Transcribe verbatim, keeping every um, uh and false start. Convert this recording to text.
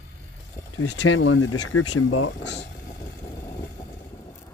to his channel in the description box.